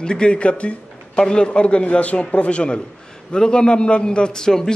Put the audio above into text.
Liggéeykat yi par leur organisation professionnelle. Mais recommandation bi.